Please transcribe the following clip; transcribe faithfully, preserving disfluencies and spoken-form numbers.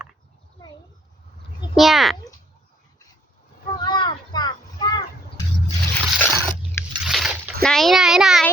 ไหน เนี่ย ทองอร่ามจ้ะจ้า ไหนไหนไหน